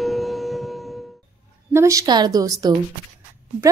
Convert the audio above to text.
नमस्कार दोस्तों।